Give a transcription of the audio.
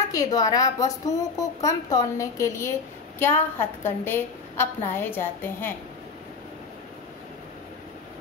के द्वारा वस्तुओं को कम तौलने के लिए क्या हथकंडे अपनाए जाते हैं?